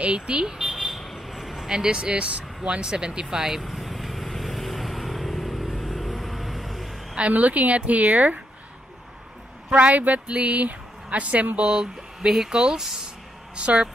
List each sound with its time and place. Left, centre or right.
0.0 s speech: right
0.5 s vehicle: centre
1.1 s a sound: centre
1.7 s vehicle: centre
7.2 s a woman's voice: right
9.7 s a woman's voice: right
10.2 s speech: right
11.6 s speech: right
12.3 s speech: centre
13.6 s speech: right